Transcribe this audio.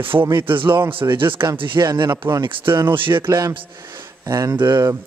4 meters long, so they just come to here, and then I put on external shear clamps, and